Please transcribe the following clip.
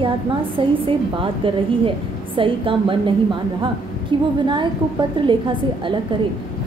आत्मा सई से बात कर रही है। सई का मन नहीं मान रहा कि वो विनायक को पत्रलेखा से अलग करे।